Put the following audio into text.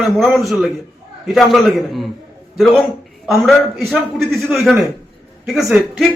মরা মানুষের লাগে, এটা আমরা লাগে না। যেরকম আমরা ঈশান কুটি দিছি তো ওইখানে, ঠিক আছে, ঠিক।